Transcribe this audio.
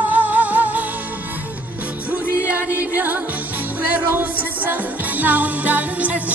둘이 아니면 외로운 세상 나 혼자는 살.